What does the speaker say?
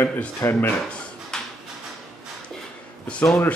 Is 10 minutes. The cylinder